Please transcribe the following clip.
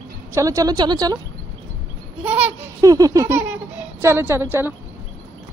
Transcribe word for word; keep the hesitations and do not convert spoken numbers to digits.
चलो चलो चलो चलो। चलो चलो चलो।